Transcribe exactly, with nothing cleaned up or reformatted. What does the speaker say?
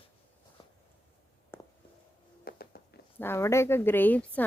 അവിടെയൊക്കെ ഗ്രേപ്സ്.